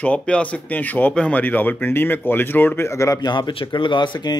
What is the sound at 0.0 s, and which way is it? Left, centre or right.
Speech, left.